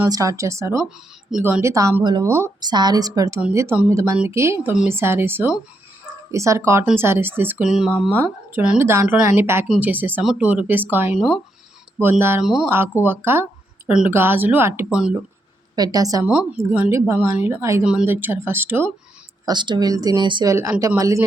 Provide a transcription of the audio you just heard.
Start చేస్తారు. ఇదిగోండి తాంబూలము, శారీస్ పెడుతుంది 9 మందికి 9 శారీస్. ఈసారి కాటన్ శారీస్ తీసుకునింది మా అమ్మ. చూడండి దాంట్లోనే అన్ని ప్యాకింగ్ చేసేసాము. 2 రూపీస్ కాయిను, బొందారము, ఆకు వక్క, 2 గాజులు, అరటి పండ్లు పెట్టేసాము. ఇదిగోండి భవానీలు 5 మంది వచ్చారు. ఫస్ట్ వీళ్ళు తినేసి అంటే మళ్ళీ.